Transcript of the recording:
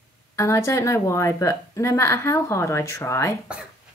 And I don't know why, but no matter how hard I try,